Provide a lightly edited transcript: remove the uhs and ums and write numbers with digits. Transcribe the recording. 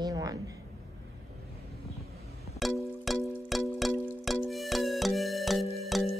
One.